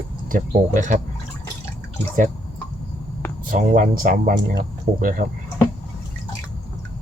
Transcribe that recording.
จะปลูกเลยครับ อีกสัก2 วัน 3 วันนะครับปลูกเลยครับ